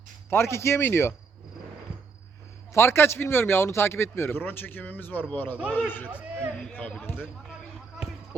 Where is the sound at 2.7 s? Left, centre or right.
Left.